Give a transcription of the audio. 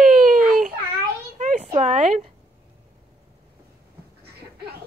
Hi, Slide.